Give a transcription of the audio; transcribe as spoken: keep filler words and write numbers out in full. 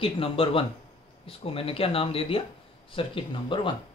Circuit number one, इसको मैंने क्या नाम दे दिया, circuit number one.